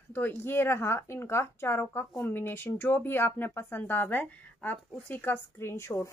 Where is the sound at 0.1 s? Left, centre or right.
Left.